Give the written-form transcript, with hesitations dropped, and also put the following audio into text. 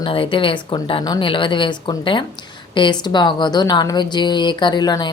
అయితే వేసుకుంటాను. నిలవది వేసుకుంటే టేస్ట్ బాగోదు. నాన్ వెజ్ ఏ కర్రీలోనైనా.